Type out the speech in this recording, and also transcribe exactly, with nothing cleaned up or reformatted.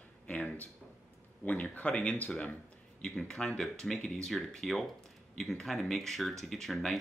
And when you're cutting into them, you can kind of, to make it easier to peel, you can kind of make sure to get your knife.